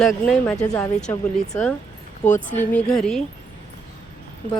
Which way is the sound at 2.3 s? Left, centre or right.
Left.